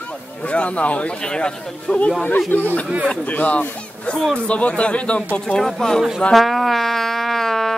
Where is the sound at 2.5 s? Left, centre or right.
Left; by 6.0 s centre.